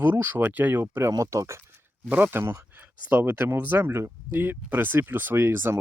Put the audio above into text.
Вирушувати, я його прямо так братиму, ставитиму в землю і присиплю своєю землею.